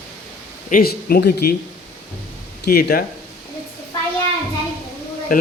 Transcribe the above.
এই মুখে কি কি এটা?